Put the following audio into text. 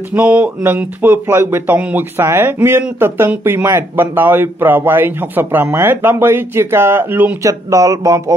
ធ្នូនិងធ្វើផ្លូវបេតុងមួយខ្សែមានទទឹង2ម៉ែត្របណ្ដោយប្រវែង65ម៉ែត្រដើម្បីជាការលួងចិត្តដល់បងប្អូន។